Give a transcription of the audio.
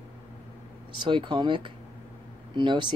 Soy comic, no.